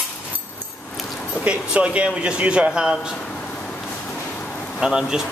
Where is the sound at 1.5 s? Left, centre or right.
Centre.